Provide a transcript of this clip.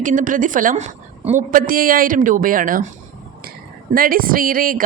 പ്രതിഫലം 35,000 രൂപയാണ്. നടി ശ്രീരേഖ.